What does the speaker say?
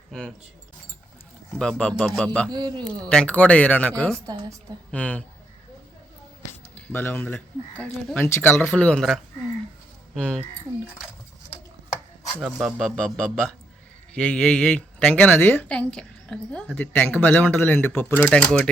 బాబా బాబా, టెంక కూడా వేయరా నాకు. వేస్తా వేస్తా. భలే ఉందిలే. ముక్కలు చూడు. మంచి కలర్ఫుల్గా ఉందిరా. అబ్బాబ్బాబ్బాబ్బా, ఏ ఏ ఏ టెంకేనా అది? టెంకే అదిగో. అది టెంక భలే ఉంటుందిలేండి, పప్పులో టెంక ఒకటి.